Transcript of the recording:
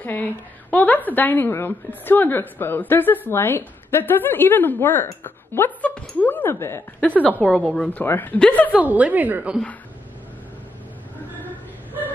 Okay, well, that's the dining room. It's too underexposed. There's this light that doesn't even work. What's the point of it? This is a horrible room tour. This is the living room.